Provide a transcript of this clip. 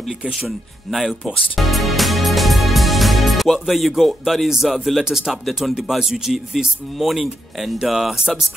Publication Nile Post. Well, there you go. That is the latest update on the Buzz UG this morning. And subscribe.